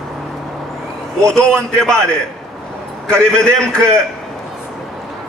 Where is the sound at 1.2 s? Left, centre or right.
Centre.